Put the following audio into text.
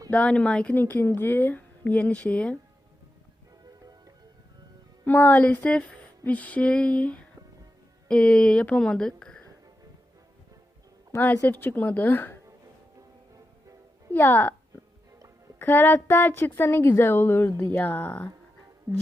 Dynamike'ın ikinci yeni şeyi. Maalesef bir şey yapamadık. Maalesef çıkmadı. Ya karakter çıksa ne güzel olurdu ya.